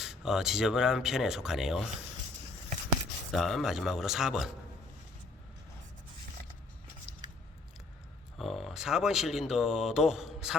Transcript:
지저분한 편에 속하네요. 다음 마지막으로 4번. 4번 실린더도